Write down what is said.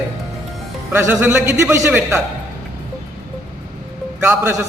प्रशासनाला किती पैसे भेटतात का? प्रशासन.